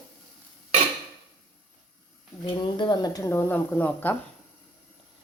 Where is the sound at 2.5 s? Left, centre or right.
Left.